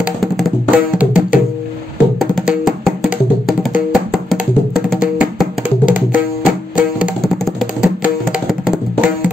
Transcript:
(no speech)